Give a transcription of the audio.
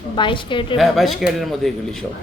22 ক্যারেটের। হ্যাঁ, 22 ক্যারেটের মধ্যে এগুলি সব।